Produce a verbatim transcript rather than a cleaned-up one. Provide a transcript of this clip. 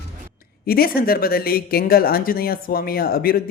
ಇದೇ ಸಂದರ್ಭದಲ್ಲಿ ಕೆಂಗಲ್ ಆಂಜನೇಯ ಸ್ವಾಮಿಯ ಅಭಿವೃದ್ಧಿ.